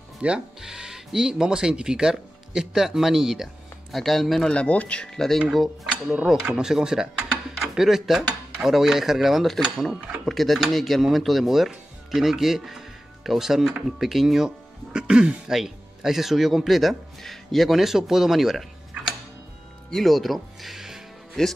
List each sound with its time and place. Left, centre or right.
0.2 s speech: right
0.6 s speech: centre
4.5 s speech: left
6.3 s speech: centre
19.9 s speech: centre
21.4 s speech: centre